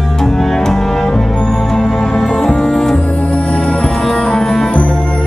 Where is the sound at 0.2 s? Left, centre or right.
Centre.